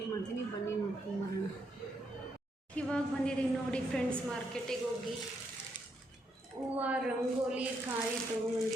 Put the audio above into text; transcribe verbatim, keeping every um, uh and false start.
ಮಾಡ್ತೀನಿ, ಬನ್ನಿ ನೋಡ್ಕೊಂಬರೋಣ. ಇವಾಗ ಬಂದಿದ್ದೀನಿ ನೋಡಿ ಫ್ರೆಂಡ್ಸ್, ಮಾರ್ಕೆಟಿಗೆ ಹೋಗಿ ಹೂವು, ರಂಗೋಲಿ, ಕಾಯಿ ತೊಗೊಂಬಂದಿದ್ದೀನಿ.